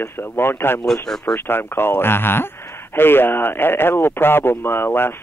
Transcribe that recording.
A long-time listener, first-time caller. Uh-huh. Hey, I had a little problem last